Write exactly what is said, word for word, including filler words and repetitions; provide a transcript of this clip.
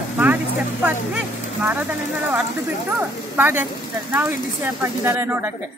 ಮಾಡಿ ಸ್ಟೆಪ್ ಹತ್ತಿ ಮರದನ್ನೆಲ್ಲ ಅರ್ದು ಬಿಟ್ಟು ಬಾಡಿ ಹಾಕಿದ್ದಾರೆ. ನಾವು ಇಲ್ಲಿ ಸೇಫ್ ಆಗಿದ್ದಾರೆ ನೋಡಕ್ಕೆ.